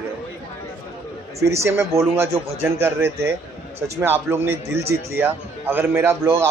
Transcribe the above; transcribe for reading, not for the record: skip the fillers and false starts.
फिर से मैं बोलूँगा, जो भजन कर रहे थे, सच में आप लोग ने दिल जीत लिया। अगर मेरा ब्लॉग।